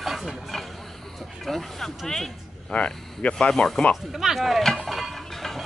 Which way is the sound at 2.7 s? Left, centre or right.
Left.